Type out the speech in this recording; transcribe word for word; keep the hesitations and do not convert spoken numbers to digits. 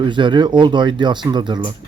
Üzeri olduğu iddiasındadırlar.